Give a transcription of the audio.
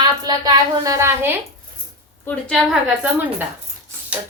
आपला काय होणार आहे पुढच्या भागाचा मुंडा. तर.